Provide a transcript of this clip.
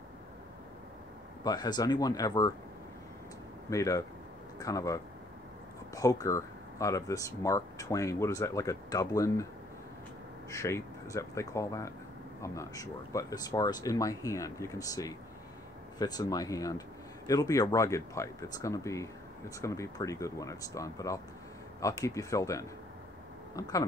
But has anyone ever made a kind of a poker out of this Mark Twain? What is that, like a Dublin shape? Is that what they call that? I'm not sure. But as far as in my hand, you can see, fits in my hand. It'll be a rugged pipe. It's gonna be pretty good when it's done. But I'll keep you filled in. I'm kind of